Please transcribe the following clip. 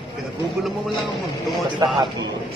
Pinagugulo mo lang ang mundo, di Basta ba? Happy.